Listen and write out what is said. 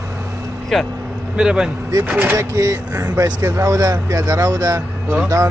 ښه، مهرباني. دې پروژه کې بایسکل رو ده، پیاده رو ده، ګلدان.